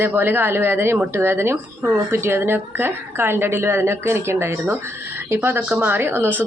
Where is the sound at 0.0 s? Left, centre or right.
Right.